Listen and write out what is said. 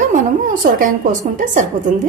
మనము సొరకాయను కోసుకుంటే సరిపోతుంది.